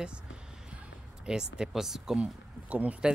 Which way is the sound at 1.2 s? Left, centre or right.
Centre.